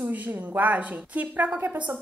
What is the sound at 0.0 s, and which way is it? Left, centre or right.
A woman's voice, right.